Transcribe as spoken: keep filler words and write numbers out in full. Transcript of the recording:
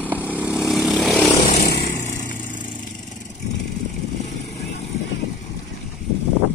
(no speech)